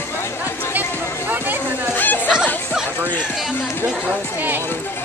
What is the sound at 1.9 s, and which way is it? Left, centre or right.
Chatter, left.